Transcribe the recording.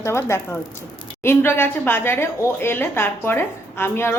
আবার দেখা হচ্ছে। ইন্দ্র গেছে বাজারে, ও এলে তারপরে আমি আর